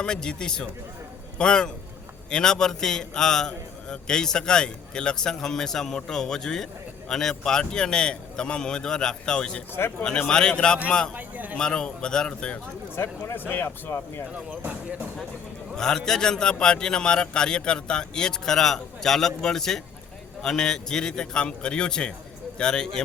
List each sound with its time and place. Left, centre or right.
0.0 s a man's voice: centre
11.1 s a man's voice: right
11.5 s a man's voice: centre
13.0 s speech: left
14.3 s speech: centre
15.7 s a man's voice: centre